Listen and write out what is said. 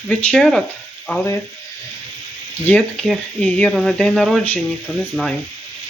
Вечерять, але дітки і Іра на день народження, то не знаю.